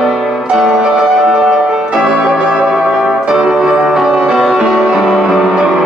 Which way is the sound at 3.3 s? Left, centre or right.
Centre.